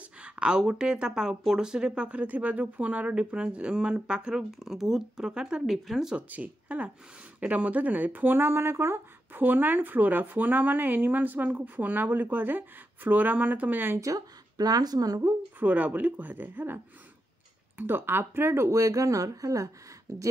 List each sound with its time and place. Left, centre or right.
0.2 s speech: centre
4.4 s speech: centre
6.1 s speech: right
9.4 s speech: right
15.2 s a woman's voice: right
15.6 s speech: right